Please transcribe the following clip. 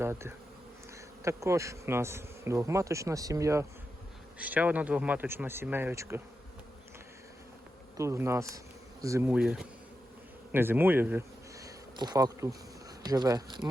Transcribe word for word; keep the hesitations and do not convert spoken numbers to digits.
Також у нас двохматочна сім'я, ще одна двохматочна сімейочка. Тут у нас зимує, не зимує вже, по факту живе.